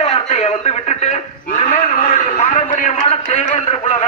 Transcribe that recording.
வார்த்தையை வந்து விட்டுட்டு இனிமே நம்மளுடைய பாரம்பரியமான தேவேந்திர குல.